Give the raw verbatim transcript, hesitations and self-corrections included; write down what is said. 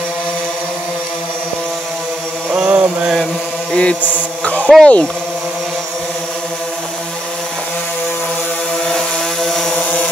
Oh man, it's cold.